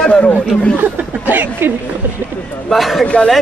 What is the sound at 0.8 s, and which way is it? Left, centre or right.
Speech, right.